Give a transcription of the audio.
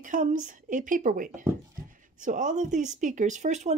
Comes a paperweight. So all of these speakers, first one